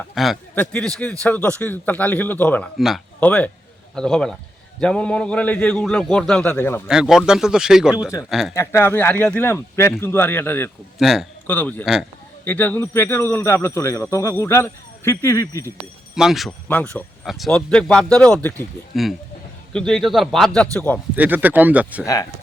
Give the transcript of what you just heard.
হ্যাঁ। তা 30 কেজির সাথে 10 কেজি টালি খেললে তো হবে না। না। হবে? আচ্ছা, হবে না। যেমন মনে করেন এই যে গরুটার গরদানটা দেখেন আপনি। হ্যাঁ, গর্দানটা তো সেই গর্দান। কি বুঝছেন? হ্যাঁ। একটা আমি আরিয়া দিলাম, পেট কিন্তু আরিয়াটা এরকম। কথা বুঝছেন? হ্যাঁ। এটা কিন্তু পেটের ওজনটা আপনার চলে গেল, তোমার গরুটার 50-50 টিকবে। মাংস। মাংস। আচ্ছা। অর্ধেক বাদ যাবে, অর্ধেক টিকবে। কিন্তু এটা তো আর বাদ যাচ্ছে কম। এটাতে কম যাচ্ছে। হ্যাঁ।